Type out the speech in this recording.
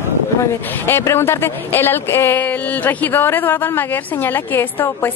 Muy bien. Preguntarte, el regidor Eduardo Almaguer señala que esto pues